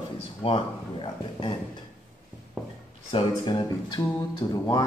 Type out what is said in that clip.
Is 1. We're at the end. So it's going to be 2 to the 1.